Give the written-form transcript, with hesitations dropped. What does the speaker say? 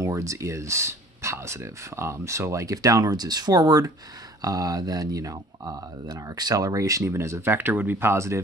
Is positive. So like if downwards is forward, then our acceleration even as a vector would be positive.